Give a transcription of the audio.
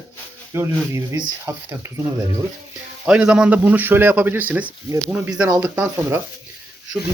Gördüğünüz gibi biz hafiften tuzunu veriyoruz. Aynı zamanda bunu şöyle yapabilirsiniz. Bunu bizden aldıktan sonra şu